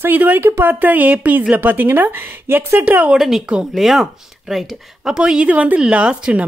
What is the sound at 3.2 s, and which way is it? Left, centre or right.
Speech, centre.